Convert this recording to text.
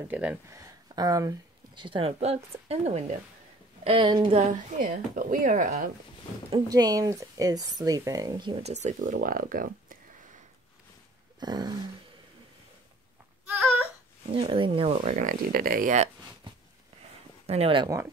Plugged it in. She's playing with books and the window. And, yeah, but we are up. James is sleeping. He went to sleep a little while ago. I don't really know what we're gonna do today yet. I know what I want.